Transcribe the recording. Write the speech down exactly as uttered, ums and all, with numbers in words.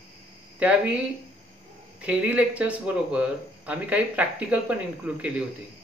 त्यावेळी थेरी लेक्चर्सबरोबर आम्ही काही प्रॅक्टिकल पण इन्क्लूड केले होते.